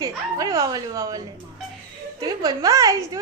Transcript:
ওরে বাবালে বাবালে, তুমি বদমাইশ। তুমি।